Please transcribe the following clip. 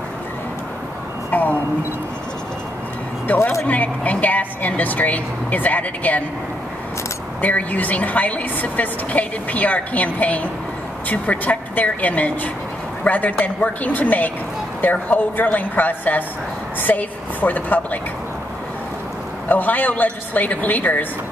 The oil and gas industry is at it again. They're using highly sophisticated PR campaign to protect their image rather than working to make their whole drilling process safe for the public. Ohio legislative leaders